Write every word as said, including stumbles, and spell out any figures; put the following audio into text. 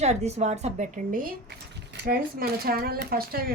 Shot తీసి WhatsApp పెట్టండి. Friends, మన ఛానల్ని ఫస్ట్ టైం.